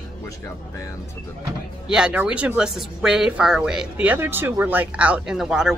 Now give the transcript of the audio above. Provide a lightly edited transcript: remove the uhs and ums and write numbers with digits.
Which got banned to the... Yeah, Norwegian Bliss is way far away. The other two were like out in the water.